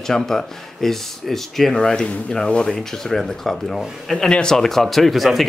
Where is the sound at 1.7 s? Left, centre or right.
Centre.